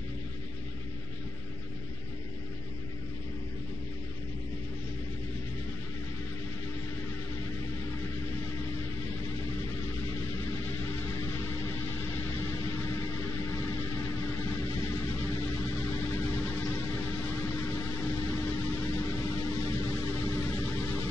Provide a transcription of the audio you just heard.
(no speech)